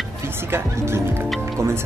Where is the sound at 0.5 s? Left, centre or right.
Right.